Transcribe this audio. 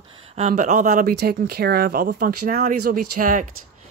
But all that'll be taken care of. All the functionalities will be checked.